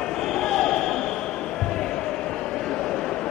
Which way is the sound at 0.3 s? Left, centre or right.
Centre.